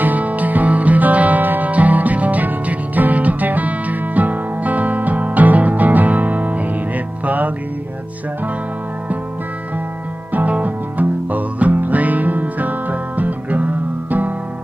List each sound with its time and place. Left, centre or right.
0.0 s music: right
10.3 s music: right